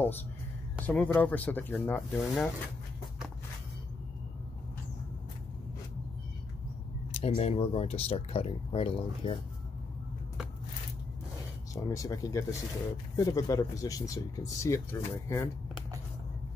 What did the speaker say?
Holes. So move it over so that you're not doing that. And then we're going to start cutting right along here. So let me see if I can get this into a bit of a better position so you can see it through my hand.